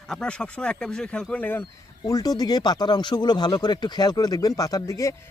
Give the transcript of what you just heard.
আপনারা সবসময় একটা বিষয় খেয়াল করবেন, এখন উল্টো দিকে পাতার অংশগুলো ভালো করে একটু খেয়াল করে দেখবেন, পাতার দিকে।